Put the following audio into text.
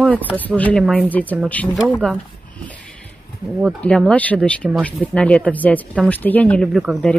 Моются, служили моим детям очень долго. Вот для младшей дочки, может быть, на лето взять, потому что я не люблю, когда